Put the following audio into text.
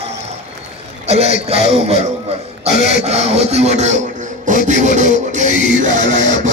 الائي ڪائو مر، الائي ڪا هوتي وڏو، هوتي وڏو، ڪئي حيلا هلايا.